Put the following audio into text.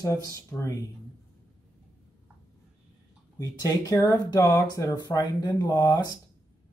Of Spring. We take care of dogs that are frightened and lost.